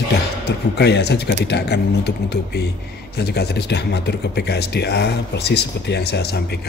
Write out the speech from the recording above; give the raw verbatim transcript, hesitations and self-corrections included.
Sudah terbuka ya, saya juga tidak akan menutup-nutupi. Saya juga tadi sudah matur ke B K S D A persis seperti yang saya sampaikan.